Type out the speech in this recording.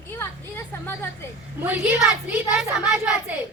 मुलगी वाचली तर समाज वाचेल. मुलगी वाचली तर समाज वाचेल.